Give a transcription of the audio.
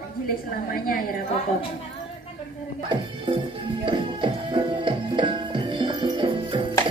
Jilid selamanya ya apa-apa.